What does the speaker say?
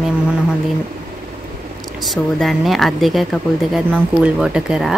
මේ මුහුණ හොඳින් සෝදන්නේ. අත් දෙකයි කකුල් දෙකයිත් මං කූල් වෝටර් කරා.